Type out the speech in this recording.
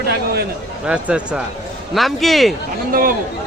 আচ্ছা আচ্ছা, নাম কি? আনন্দবাবু।